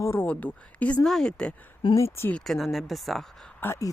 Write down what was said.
Роду. І знаєте, не тільки на небесах, а і